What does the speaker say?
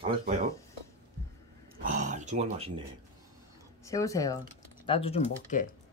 가만있어 봐요. 아, 정말 맛있네. 세우세요. 나도 좀 먹게.